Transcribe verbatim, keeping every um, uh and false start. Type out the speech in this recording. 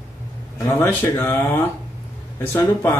Ela vai chegar. É só meu pai.